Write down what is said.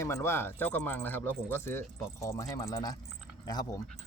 มันว่าเจ้ากระมังนะครับ แล้วผมก็ซื้อปลอกคอมาให้มันแล้วนะครับผม